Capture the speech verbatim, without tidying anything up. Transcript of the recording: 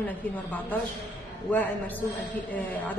ألفين وأربعة عشر ومرسوم عدد.